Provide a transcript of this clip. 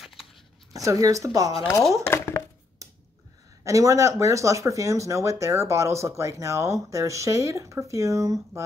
So here's the bottle. Anyone that wears Lush perfumes know what their bottles look like now. There's Shade, Perfume,